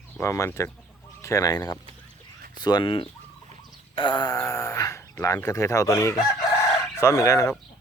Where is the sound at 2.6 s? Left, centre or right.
Left.